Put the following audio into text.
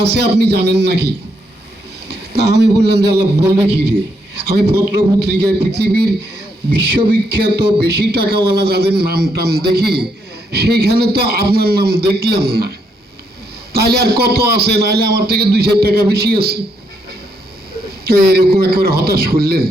আছে আপনি জানেন নাকি? তা আমি বললাম যে আল্লাহ বলে কি রে, আমি পত্র পত্রিকায় পৃথিবীর বিশ্ববিখ্যাত বেশি টাকাওয়ালা যাদের নাম টাম দেখি, সেইখানে তো আপনার নাম দেখলাম না, তাহলে আর কত আছে? নাহলে আমার থেকে 2-4 টাকা বেশি আছে। তো এরকম একেবারে হতাশ করলেন।